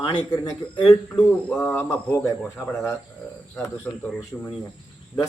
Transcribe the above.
પાણી કરી નાખ્યું. એટલું આમાં ભોગ આપ્યો છે આપણા સાધુ સંતો ઋષિમુનિએ. 10.